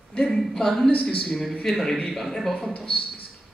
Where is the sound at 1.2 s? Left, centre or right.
Centre.